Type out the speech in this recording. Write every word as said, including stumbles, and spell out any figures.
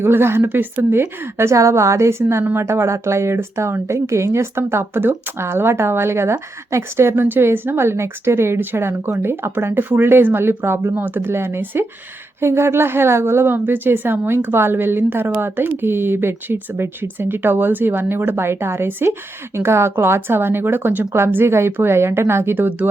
దిగులుగా అనిపిస్తుంది. చాలా బాధేసింది అనమాట వాడు అట్లా ఏడుస్తూ ఉంటే. ఇంకేం చేస్తాం, తప్పదు, అలవాటు అవ్వాలి కదా. నెక్స్ట్ ఇయర్ నుంచి వేసినా మళ్ళీ నెక్స్ట్ ఇయర్ ఏడిచాడు అనుకోండి, అప్పుడంటే ఫుల్ డేస్ మళ్ళీ ప్రాబ్లం అవుతుందిలే అనేసి ఇంకా అట్లా ఎలాగోలా పంపించేసాము. ఇంక వాళ్ళు వెళ్ళిన తర్వాత ఇంక ఈ బెడ్షీట్స్ బెడ్షీట్స్ ఏంటి టవల్స్ ఇవన్నీ కూడా బయట ఆరేసి, ఇంకా క్లాత్స్ అవన్నీ కూడా కొంచెం క్లమ్జీగా అయిపోయాయి. అంటే నాకు ఇది వద్దు.